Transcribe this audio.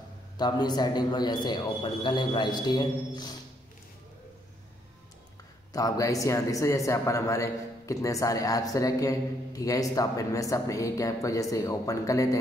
तो अपनी सेटिंग को जैसे ओपन कर लें गाइस, ठीक है। तो आप गाइस यहाँ देख सकते जैसे अपन हमारे कितने सारे ऐप्स रखे, ठीक है। तो आप इनमें से अपने एक ऐप को जैसे ओपन कर लेते हैं।